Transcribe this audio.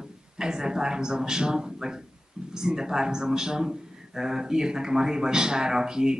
Ezzel párhuzamosan, vagy szinte párhuzamosan írt nekem a Révai Sára, aki